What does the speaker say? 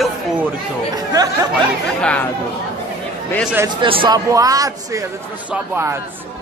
Furto. Qualificado. Beijo, a gente fechou a boate. A gente fechou a boate.